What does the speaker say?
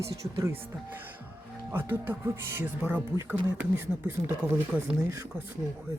1300. А тут так вообще з барабульками якимось написано, така велика знижка, слухайте.